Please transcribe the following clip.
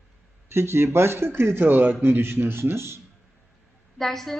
Peki başka kriter olarak ne düşünürsünüz? Derslerin.